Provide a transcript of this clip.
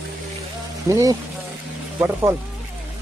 Mini waterfall.